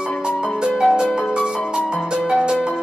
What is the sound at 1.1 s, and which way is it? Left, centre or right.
Music, right.